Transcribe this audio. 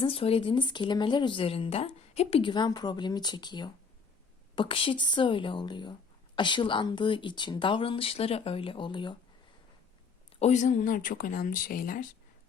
Sizin söylediğiniz kelimeler üzerinde hep bir güven problemi çekiyor. Bakış açısı öyle oluyor. Aşılandığı için davranışları öyle oluyor. O yüzden bunlar çok önemli şeyler.